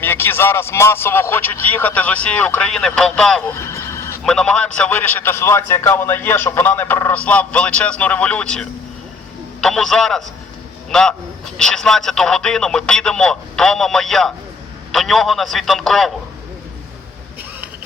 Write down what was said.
Які зараз масово хочуть їхати з усієї України в Полтаву. Ми намагаємося вирішити ситуацію, яка вона є, щоб вона не переросла в величезну революцію. Тому зараз на 16 годину ми підемо до Мамая, до нього на світанкову.